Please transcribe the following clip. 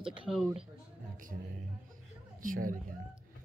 The code. Okay. Try it again.